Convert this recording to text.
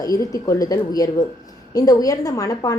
இருத்திக் கொள்ளுதல் உயர்வு. இந்த உயர்ந்த மனப்பான்மை.